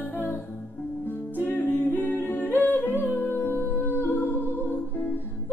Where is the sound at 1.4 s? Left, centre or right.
Left.